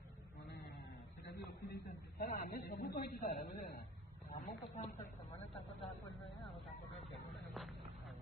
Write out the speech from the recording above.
ମାନେ ସେଟା ବି ରଖିଦେଇଛନ୍ତି। ସାର୍, ଆମେ ସବୁ କହିଛୁ ସାର୍, ବୁଝିଲେ ନା? ଆମ କଥା ଅନୁସାରେ ସେମାନେ ତାଙ୍କର ଯାହା କରିବେ, ଆମେ ତାଙ୍କ।